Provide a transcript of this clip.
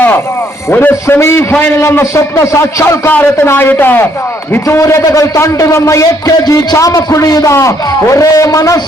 ഒരു semi final എന്ന സ്വപ്ന സാക്ഷാത്കാരത്തിനായിട്ട് വിദൂരതകൾ താണ്ടി വന്ന AKG ചാമക്കുഴിയിത ഒരേ മനസ്സ്.